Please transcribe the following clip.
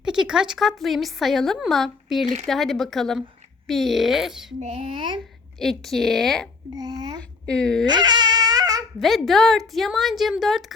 Peki kaç katlıymış sayalım mı? Birlikte hadi bakalım. 1, 1, 2, 3 ve 4. Yamancığım 4.